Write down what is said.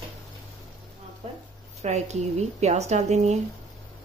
यहाँ पर फ्राई की हुई प्याज डाल देनी है।